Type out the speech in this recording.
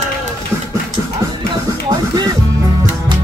아버지가 화이팅!